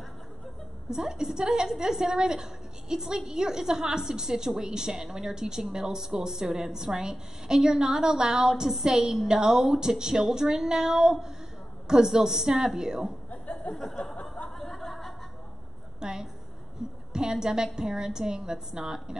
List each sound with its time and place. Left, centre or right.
0.8 s a woman's voice: centre
10.4 s child singing: centre
11.9 s a woman's voice: right
13.3 s a sound: left
14.6 s chuckle: centre
16.0 s a sound: right
17.1 s a woman's voice: right